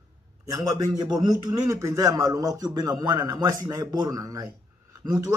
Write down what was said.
Yango abengi ye boro. Mutu nini mpenza ya malonga okoki kobenga mwana na mwasi na ye boro na ngai? Mutu.